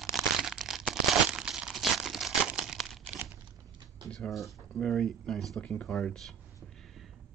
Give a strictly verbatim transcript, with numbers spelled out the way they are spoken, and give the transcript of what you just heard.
These are very nice looking cards.